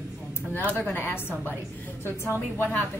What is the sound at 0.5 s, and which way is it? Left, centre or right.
A woman's voice, left.